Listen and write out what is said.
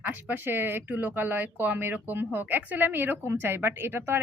আশপাশে একটু লোকালয় কম এরকম হোক। অ্যাকচুয়ালি আমি এরকম চাই, বাট এটা তো আর।